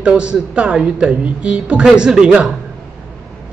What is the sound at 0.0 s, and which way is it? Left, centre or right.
Speech, centre.